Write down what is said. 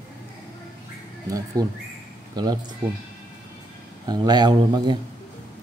Đấy, full clutch full, hàng layout luôn bác nhé.